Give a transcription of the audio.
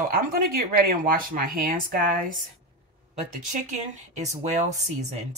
So I'm gonna get ready and wash my hands, guys, but the chicken is well seasoned.